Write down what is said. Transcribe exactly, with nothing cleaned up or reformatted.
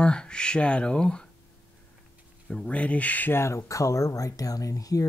Shadow, the reddish shadow color right down in here.